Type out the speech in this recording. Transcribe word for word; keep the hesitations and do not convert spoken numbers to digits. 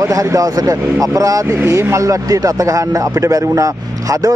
කවදා හරි දවසක අපරාධ ඒ මල් වට්ටියට අත ගහන්න අපිට බැරි වුණා. හදවත.